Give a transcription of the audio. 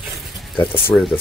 Got the